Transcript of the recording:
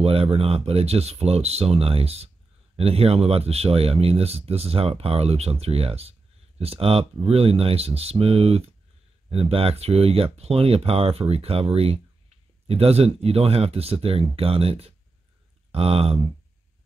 Whatever not, but it just floats so nice. And here I'm about to show you. I mean, this is how it power loops on 3S. Just up, really nice and smooth, and then back through. You got plenty of power for recovery. You don't have to sit there and gun it.